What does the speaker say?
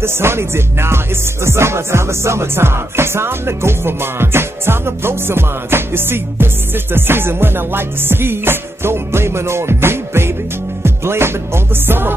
This honey dip. Nah, it's the summertime, it's summertime. Time to go for mines, time to blow some minds. You see, this is the season when I like to skis. Don't blame it on me, baby. Blame it on the summer.